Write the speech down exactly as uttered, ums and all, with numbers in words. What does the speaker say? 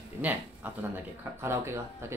でね、あとなんだっけ、カカラオケがだけ。